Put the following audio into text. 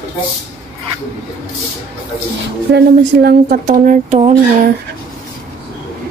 Wala naman silang ka-toner-toner.